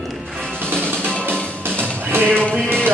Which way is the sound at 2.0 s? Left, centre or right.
Right.